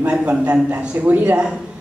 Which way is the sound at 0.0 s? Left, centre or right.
Centre.